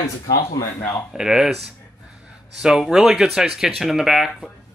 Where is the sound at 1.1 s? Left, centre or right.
Centre.